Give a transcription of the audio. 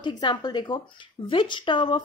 Example देखो, which term of